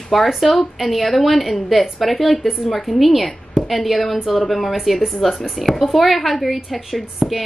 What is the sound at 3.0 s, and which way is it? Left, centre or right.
A woman's voice, centre.